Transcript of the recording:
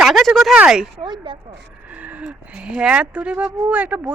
আছে কোথায়? ওই দেখো। হ্যাঁ তোরে বাবু, একটা।